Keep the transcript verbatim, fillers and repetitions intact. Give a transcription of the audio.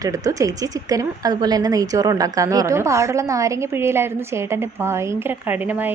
എടുത്തു. ചേച്ചി ചിക്കനും അതുപോലെ തന്നെ നെയ്ച്ചോറും ഉണ്ടാക്കാമെന്ന് പറഞ്ഞു. പാടുള്ള നാരങ്ങ പിഴിയലായിരുന്നു ചേട്ടന്റെ ഭയങ്കര കഠിനമായ.